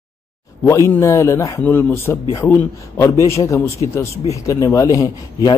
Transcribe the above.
व इन्ना लनहनुल मुसब्बिहून, और बेशक हम उसकी तस्बीह करने वाले हैं।